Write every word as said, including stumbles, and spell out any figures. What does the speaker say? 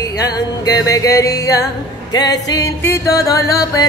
Que me querían, que sin ti todo lo perdí.